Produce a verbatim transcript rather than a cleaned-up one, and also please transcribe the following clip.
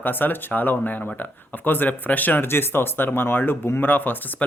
అవకాశాలు చాలా ఉన్నాయన్నమాట. అఫ్కోర్స్ రేపు ఫ్రెష్ ఎనర్జీస్తో వస్తారు మన వాళ్ళు. Bumrah first spell.